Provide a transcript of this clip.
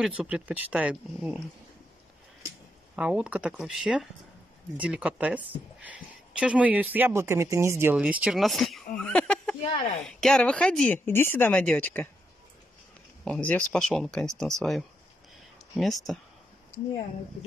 Курицу предпочитает. А утка так вообще деликатес. Чего ж мы ее с яблоками-то не сделали, из чернослива? Киара! Киара, выходи. Иди сюда, моя девочка. О, Зевс пошел наконец-то на свое место. Не.